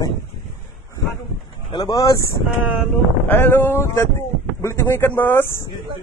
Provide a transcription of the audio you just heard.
Halo bos. Halo. Halo, kita beli tinggung ikan bos.